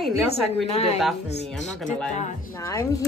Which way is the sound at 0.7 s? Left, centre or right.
Centre.